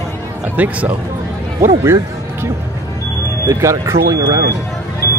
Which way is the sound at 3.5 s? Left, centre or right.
Right.